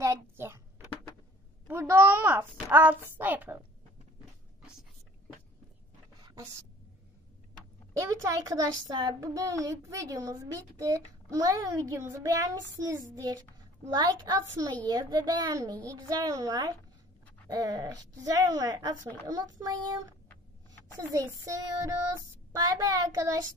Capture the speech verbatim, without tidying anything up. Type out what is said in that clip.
Hadi. Burada olmaz. Altında yapalım. Evet arkadaşlar, bugünlük videomuz bitti. Umarım videomuzu beğenmişsinizdir. Like atmayı ve beğenmeyi, güzel yorumlar, e, güzel yorumlar atmayı unutmayın. Sizleri seviyoruz. Bay bay arkadaşlar.